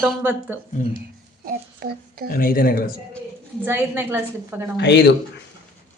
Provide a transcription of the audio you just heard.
9. ನಾನು ಐದನೇ ಕ್ಲಾಸ್. ಐದನೇ ಕ್ಲಾಸ್ ಇಪ್ಪಗಣ. 5.